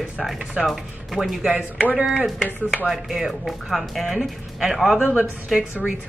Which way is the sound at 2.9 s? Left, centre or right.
Centre.